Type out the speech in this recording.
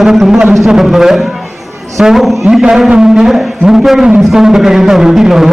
ತುಂಬಾ ಲಿಸ್ಟ್ ಬರ್ತದೆ. ಸೊ ಈ ಕಾರ್ಯಕ್ರಮಕ್ಕೆ ಮುಖ್ಯವಾಗಿ ನೆನೆಸ್ಕೊಳ್ಬೇಕಾಗಿದ್ದ ವ್ಯಕ್ತಿಗಳು.